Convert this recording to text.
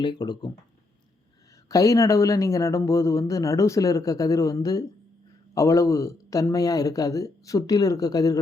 கொடுக்கும். கை நடவில் நீங்கள் நடும்போது வந்து நடுசில் இருக்க கதிர் வந்து அவ்வளவு தன்மையாக இருக்காது. சுற்றில் இருக்க கதிர்கள்.